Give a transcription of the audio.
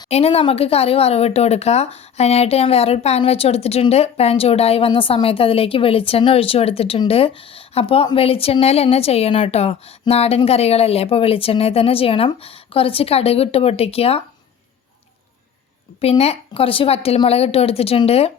ഇനി നമുക്ക് കറി വറവിട്ട് കൊടുക്കുക. അതിനായിട്ട് ഞാൻ വേറൊരു പാൻ വെച്ച് കൊടുത്തിട്ടുണ്ട്. പാൻ ചൂടായി വന്ന സമയത്ത് അതിലേക്ക് വെളിച്ചെണ്ണ ഒഴിച്ചു കൊടുത്തിട്ടുണ്ട്. അപ്പോൾ വെളിച്ചെണ്ണയിൽ തന്നെ ചെയ്യണം കേട്ടോ, നാടൻ കറികളല്ലേ, അപ്പോൾ വെളിച്ചെണ്ണയിൽ തന്നെ ചെയ്യണം. കുറച്ച് കടുക് ഇട്ട് പൊട്ടിക്കുക. പിന്നെ കുറച്ച് വറ്റൽമുളക് ഇട്ട് കൊടുത്തിട്ടുണ്ട്.